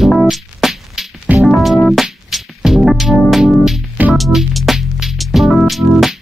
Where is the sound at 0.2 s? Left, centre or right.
Centre.